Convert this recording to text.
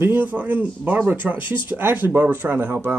Being fucking Barbara, Barbara's trying to help out.